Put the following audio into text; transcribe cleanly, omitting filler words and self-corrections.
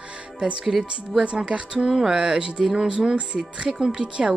Parce que les petites boîtes en carton, j'ai des longs ongles, c'est très compliqué à